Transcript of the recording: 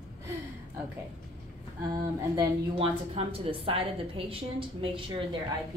Okay. And then you want to come to the side of the patient, make sure their IP